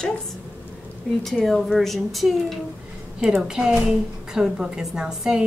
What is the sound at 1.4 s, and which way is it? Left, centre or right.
A woman's voice, centre.